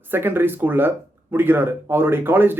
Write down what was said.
Secondary ஸ்கூலில் முடிக்கிறாரு. அவருடைய காலேஜ்.